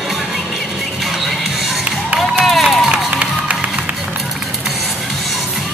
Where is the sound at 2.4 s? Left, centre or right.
Centre.